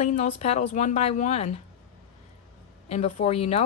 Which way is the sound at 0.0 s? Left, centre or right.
Centre.